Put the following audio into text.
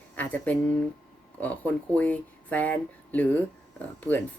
อาจจะเป็นคนคุยแฟนหรือเพื่อน